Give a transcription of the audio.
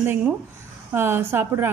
குழந்தைங்களும் சாப்பிட்றாங்க.